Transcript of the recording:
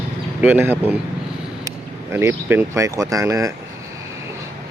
ด้วยนะครับผม อันนี้เป็นไฟขอทางนะฮะ